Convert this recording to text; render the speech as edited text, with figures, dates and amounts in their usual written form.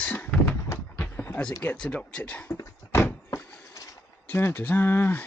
As it gets adopted. Da, da, da.